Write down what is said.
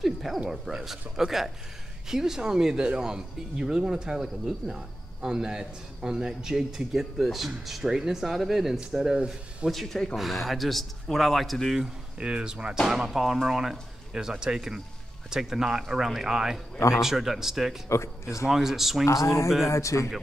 Palomar Pros. Okay. He was telling me that you really want to tie like a loop knot on that jig to get the straightness out of it instead of, what's your take on that? What I like to do is when I tie my polymer on it is I take the knot around the eye and make sure it doesn't stick. Okay. As long as it swings a little bit, I'm good.